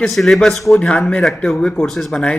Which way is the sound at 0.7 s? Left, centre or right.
Centre.